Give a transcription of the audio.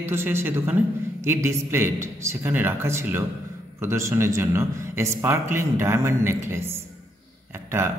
তো সে দোকানে? ইট ডিসপ্লেড, সেখানে রাখা ছিল প্রদর্শনের জন্য, এ sparkling diamond necklace, একটা।